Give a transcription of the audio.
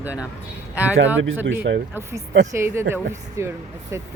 Dönem. Bir tane de biz tabii duysaydık. Ofis şeyde de ofis diyorum. Sette.